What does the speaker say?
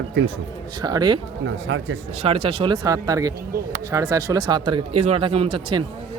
300। সাড়ে না, 450। 450 হলে ছাড়ার টার্গেট, 450 হলে ছাড়ার টার্গেট। এই জোড়াটা কেমন চাচ্ছেন?